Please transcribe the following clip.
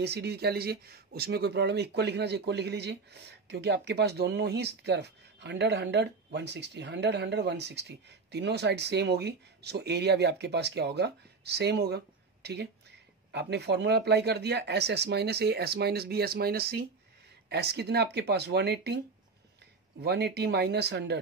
ACD क्या लीजिए, उसमें कोई प्रॉब्लम है, इक्वल लिखना चाहिए, इक्वल लिख लीजिए, क्योंकि आपके पास दोनों ही तरफ 100 100 160 100 100 160 तीनों साइड सेम होगी। सो एरिया भी आपके पास क्या होगा, सेम होगा। ठीक है, आपने फॉर्मूला अप्लाई कर दिया, S S minus A, S minus B, S minus C। S कितना आपके पास 180, 180 माइनस 100।